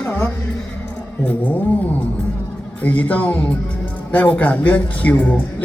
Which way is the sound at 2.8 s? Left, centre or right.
Left.